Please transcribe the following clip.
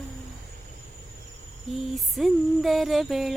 ಈ ಸುಂದರ.